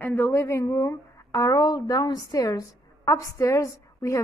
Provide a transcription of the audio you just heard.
and the living room are all downstairs. Upstairs we have.